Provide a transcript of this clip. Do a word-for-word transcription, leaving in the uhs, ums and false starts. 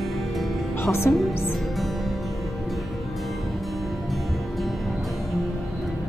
Possums.